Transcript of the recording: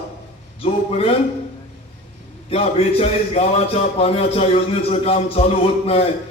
जोपर्यंत त्या 42 गावाच्या पाण्याच्या योजनेचं काम चालू होत नाही.